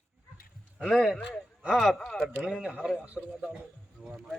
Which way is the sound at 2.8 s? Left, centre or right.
Centre.